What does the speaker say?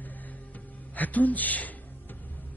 Atunci.